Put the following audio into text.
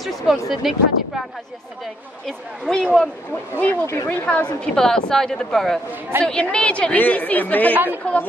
Response that Nick Paget-Brown has yesterday is we will be rehousing people outside of the borough. So immediately he sees the political